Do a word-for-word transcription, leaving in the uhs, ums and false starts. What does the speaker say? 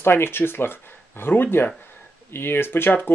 Останніх числах грудня. І спочатку.